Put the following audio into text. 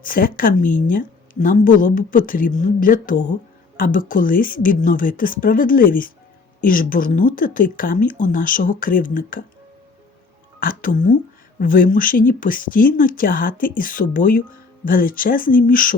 Це каміння нам було б потрібно для того, аби колись відновити справедливість і жбурнути той камінь у нашого кривдника. А тому вимушені постійно тягати із собою величезний мішок.